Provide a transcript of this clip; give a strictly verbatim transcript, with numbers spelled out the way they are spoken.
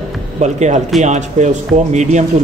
बल्कि हल्की आंच पे उसको मीडियम टू।